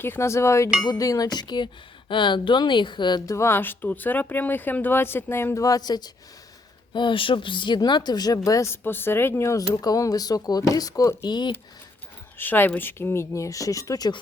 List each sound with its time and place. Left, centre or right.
0.0 s speech: left
3.2 s speech: left
5.5 s speech: left
6.9 s speech: left
7.8 s speech: left
8.4 s speech: left
8.7 s speech: left
9.8 s speech: left
11.2 s speech: left
12.4 s speech: left